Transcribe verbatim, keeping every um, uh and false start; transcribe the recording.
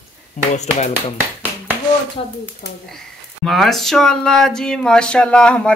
Most welcome. वो अच्छा दूध था। माशाल्लाह जी माशाल्लाह, हमारे।